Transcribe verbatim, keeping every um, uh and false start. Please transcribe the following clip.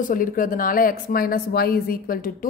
சொல்லியிருக்கிறதுனால x minus y is equal to two.